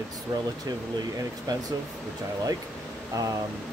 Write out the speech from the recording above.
It's relatively inexpensive, which I like.